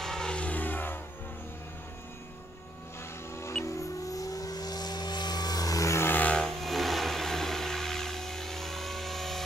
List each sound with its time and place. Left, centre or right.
0.0 s vehicle: centre; by 0.9 s left
3.6 s vehicle: left
6.0 s vehicle: left
6.3 s a sound: centre